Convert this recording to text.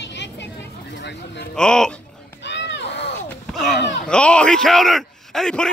Oh. Oh, he countered! And he put it.